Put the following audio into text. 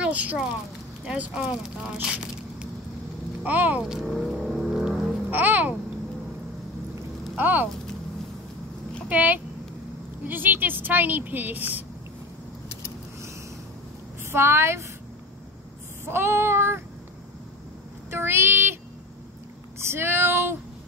Real strong. That is, oh my gosh. Oh. Oh. Oh. Okay. We just eat this tiny piece. 5, 4, 3, 2.